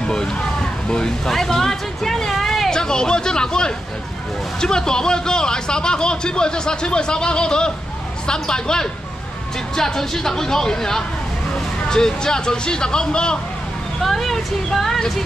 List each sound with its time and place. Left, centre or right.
0.0 s a man's voice: centre
14.0 s speech: centre